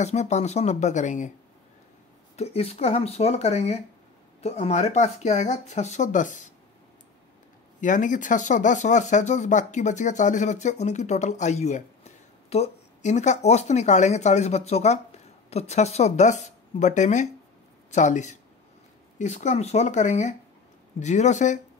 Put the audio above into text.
में 590 करेंगे। तो इसको हम सोल्व करेंगे तो हमारे पास क्या आएगा 610, यानी कि 610 वर्ष है जो बाकी बचे गए 40 बच्चे उनकी टोटल आयु है। तो इनका औसत निकालेंगे 40 बच्चों का, तो 610 बटे में 40। इसको हम सोल्व करेंगे, 0 से।